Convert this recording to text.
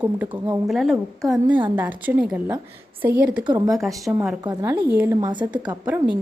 கும்பிட்டுக்கோங்க. உங்களால் உட்காந்து அந்த அர்ச்சனைகள்லாம் செய்யறதுக்கு ரொம்ப கஷ்டமாக இருக்கும். அதனால் 7 மாதத்துக்கு அப்புறம் நீங்கள்.